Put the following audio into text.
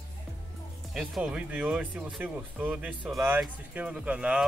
Esse foi o vídeo de hoje. Se você gostou, deixe seu like, se inscreva no canal.